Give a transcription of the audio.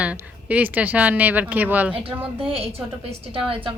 ফ্রিজটা সর নে, এবার খেয়ে বল। এটার মধ্যে এই ছোট পেস্ট্রিটা।